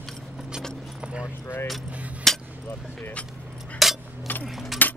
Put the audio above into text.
Bar straight. Love to see it.